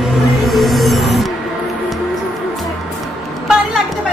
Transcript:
पानी लाके दे।